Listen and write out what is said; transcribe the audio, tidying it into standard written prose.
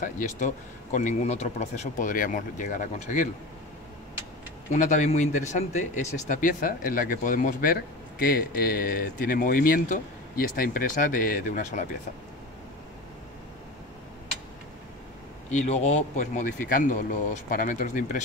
Y esto con ningún otro proceso podríamos llegar a conseguirlo. Una también muy interesante es esta pieza en la que podemos ver que tiene movimiento y está impresa de una sola pieza. Y luego, pues modificando los parámetros de impresión.